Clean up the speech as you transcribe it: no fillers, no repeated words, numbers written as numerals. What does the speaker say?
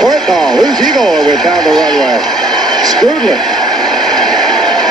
Courtnall, who's he going with down the runway? Skrudland.